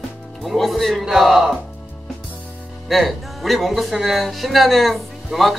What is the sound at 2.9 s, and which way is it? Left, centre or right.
Speech, centre.